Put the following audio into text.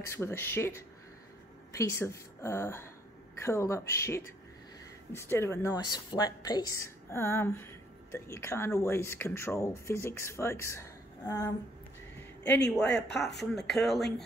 With a shit piece of curled up shit instead of a nice flat piece. That you can't always control physics, folks. Anyway, apart from the curling,